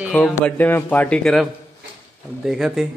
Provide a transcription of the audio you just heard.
खूब बर्थडे में पार्टी करब। अब देखत ही।